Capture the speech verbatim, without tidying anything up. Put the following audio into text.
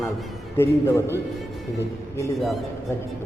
ஆனால் தெரிந்தவர்கள் இதை எளிதாக ரசிக்க.